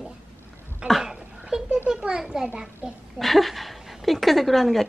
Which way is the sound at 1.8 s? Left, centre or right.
Centre.